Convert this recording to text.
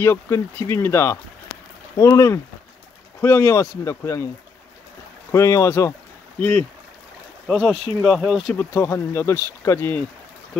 이혁근 TV입니다. 오늘은 고향에 왔습니다. 고향에 와서 일 6시인가 6시부터 한 8시까지.